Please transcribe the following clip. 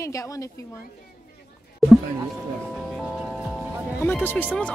Can get one if you want. Oh my gosh, wait, someone's.